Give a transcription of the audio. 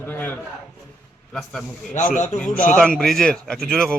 রাস্তার মুখে। সুতাং ব্রিজের একটু জোরে।